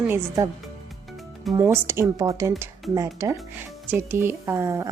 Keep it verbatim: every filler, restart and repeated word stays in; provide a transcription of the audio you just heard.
Is the most important matter, যেটি।